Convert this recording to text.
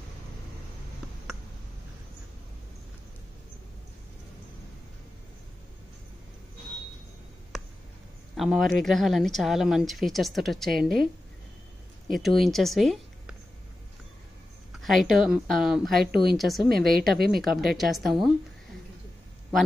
అమ్మవారి విగ్రహాలన్నీ చాలా మంచి ఫీచర్స్ తోటి వచ్చాయండి. ఈ 2 ఇంచెస్వి హైట్ 2 ఇంచెస్. మేము వెయిట్ అవి మీకు అప్డేట్ చేస్తాము. 1.